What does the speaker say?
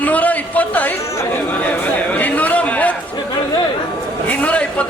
225, 230, 220.